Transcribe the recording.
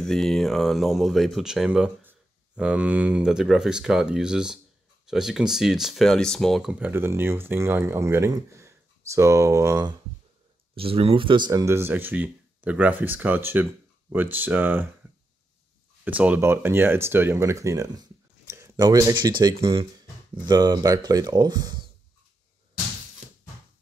The normal vapor chamber that the graphics card uses. So as you can see, it's fairly small compared to the new thing I'm getting. So let's just remove this, and this is actually the graphics card chip, which it's all about. And yeah, it's dirty. I'm going to clean it. Now we're actually taking the backplate off.